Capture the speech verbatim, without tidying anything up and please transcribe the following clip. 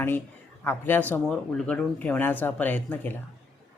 आणि आपल्यासमोर उलगडून ठेवण्याचा प्रयत्न केला.